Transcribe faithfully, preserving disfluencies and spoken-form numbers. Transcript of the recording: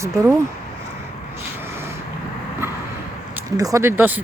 Зберу. Виходить досить.